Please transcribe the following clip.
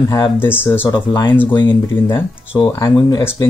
Have this sort of lines going in between them. So I'm going to explain.